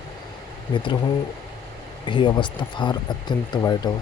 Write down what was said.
मित्र हो, ही अवस्था फार अत्यंत वाईट अवस्था.